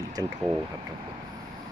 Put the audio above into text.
จันโทครับ